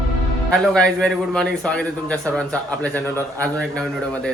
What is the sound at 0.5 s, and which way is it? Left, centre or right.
A man's voice, centre.